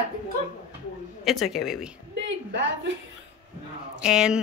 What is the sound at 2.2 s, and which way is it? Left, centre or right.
Speech, right.